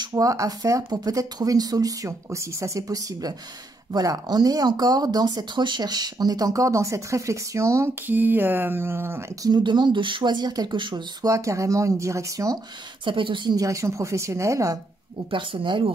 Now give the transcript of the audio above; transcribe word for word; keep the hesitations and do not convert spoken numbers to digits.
Choix à faire pour peut-être trouver une solution aussi, ça c'est possible. Voilà, on est encore dans cette recherche, on est encore dans cette réflexion qui, euh, qui nous demande de choisir quelque chose, soit carrément une direction, ça peut être aussi une direction professionnelle ou personnelle ou